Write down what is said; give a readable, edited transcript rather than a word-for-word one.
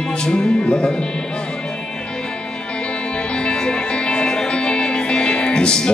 July.